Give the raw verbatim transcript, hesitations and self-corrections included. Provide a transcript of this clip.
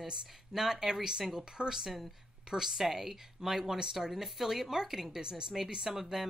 Not every single person per se might want to start an affiliate marketing business. Maybe some of them